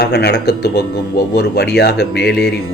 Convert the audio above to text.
நடக்கத் துவங்கும், ஒவ்வொரு படியாக மேலேறி.